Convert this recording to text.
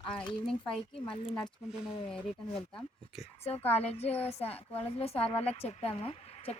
Evening 5కి మళ్ళీ నడుచుకుంటూనే return వెళ్తాం. సో కాలేజ్లో సార్ వాళ్ళకి చెప్పాము.